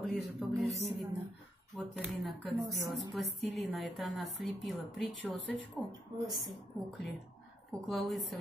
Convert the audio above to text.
Поближе, поближе, не видно. Вот Алина как сделала с пластилина. Это она слепила причесочку Лысый. Кукле. Кукла лысая.